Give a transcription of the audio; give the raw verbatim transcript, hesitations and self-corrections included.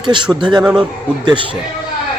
শ্রদ্ধা জানানোর উদ্দেশ্যে।